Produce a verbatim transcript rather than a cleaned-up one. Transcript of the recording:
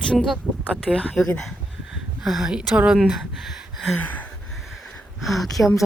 중국 같아요, 여기는. 아, 이- 저런 아, 기암사.